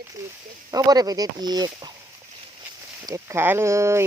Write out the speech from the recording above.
เฮาบ่ได้ไปเด็ดอีก เด็ดขายเลย